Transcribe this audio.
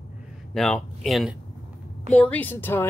Now, in more recent times,